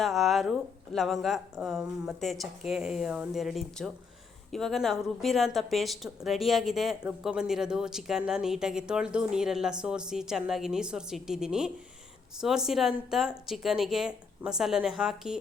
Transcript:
6 ಲವಂಗ ಮತ್ತು ಚಕ್ಕೆ 1-2 ಇಂಚು. ಇವಾಗ ನಾವು ರುಬ್ಬಿರೋಂಥ ಪೇಸ್ಟ್ ರೆಡಿಯಾಗಿದೆ. ರುಬ್ಕೊಬಂದಿರೋದು ಚಿಕನ್ನ ನೀಟಾಗಿ ತೊಳೆದು ನೀರೆಲ್ಲ ಸೋರಿಸಿ ಚೆನ್ನಾಗಿ ನೀರು ಸೋರಿಸಿ ಇಟ್ಟಿದ್ದೀನಿ. ಸೋರಿಸಿರೋಂಥ ಚಿಕನಿಗೆ ಮಸಾಲೆನೇ ಹಾಕಿ.